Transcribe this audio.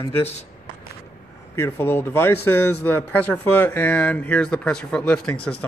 And this beautiful little device is the presser foot, and here's the presser foot lifting system.